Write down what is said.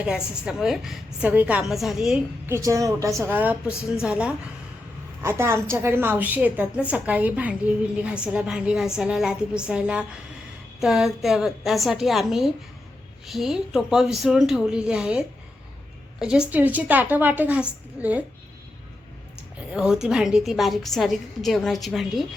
Gas असल्यामुळे सगळी कामं झाली, किचन ओटा सगळा पुसून झाला. आता आमच्याकडे मावशी येतात ना सकाळी भांडी विंडी घासायला, भांडी घासायला, लादी पुसायला, तर त्यासाठी आम्ही ही टोपं विसळून ठेवलेली आहेत. जे स्टीलची ताटं वाटं घासलेत होती भांडी, ती बारीक सारीक जेवणाची भांडी.